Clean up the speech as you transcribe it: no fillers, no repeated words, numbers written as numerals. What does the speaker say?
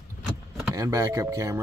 And backup camera.